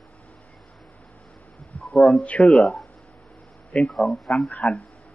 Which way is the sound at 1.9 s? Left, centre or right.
Left.